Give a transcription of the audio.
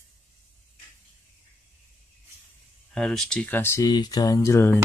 Harus dikasih ganjel.